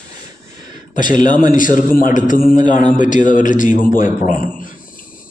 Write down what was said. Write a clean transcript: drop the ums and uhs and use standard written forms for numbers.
പക്ഷെ എല്ലാ മനുഷ്യർക്കും അടുത്തു നിന്ന് കാണാൻ പറ്റിയത് അവരുടെ ജീവൻ പോയപ്പോഴാണ്.